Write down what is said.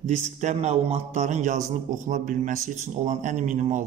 Diskdə məlumatların yazılıb oxuna bilməsi üçün olan ən minimal.